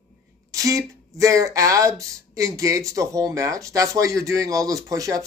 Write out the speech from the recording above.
Keep their abs engaged the whole match. That's why you're doing all those push-ups.